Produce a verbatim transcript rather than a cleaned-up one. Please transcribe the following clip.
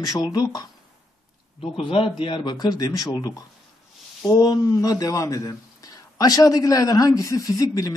Demiş olduk. dokuza Diyarbakır demiş olduk. onla devam edelim. Aşağıdakilerden hangisi fizik bilimi